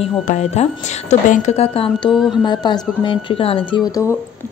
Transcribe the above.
हो पाया था। तो बैंक का काम तो हमारे पासबुक में एंट्री करानी थी, वो तो।